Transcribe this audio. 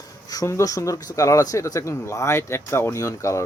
সুন্দর সুন্দর কিছু কালার আছে। এটা হচ্ছে একদম লাইট একটা অনিয়ন কালার।